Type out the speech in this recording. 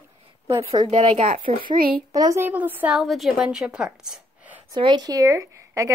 but that I got for free, but I was able to salvage a bunch of parts. So right here, I got